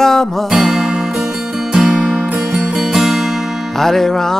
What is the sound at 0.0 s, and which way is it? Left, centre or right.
Music, centre.